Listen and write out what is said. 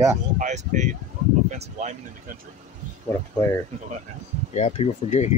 Yeah. Highest paid offensive lineman in the country. What a player. Yeah, people forget he.